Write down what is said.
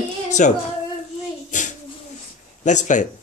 So, let's play it.